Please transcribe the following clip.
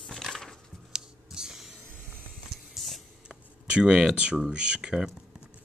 Two answers, okay.